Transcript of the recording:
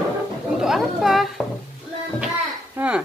Untuk apa? Mama. Hah.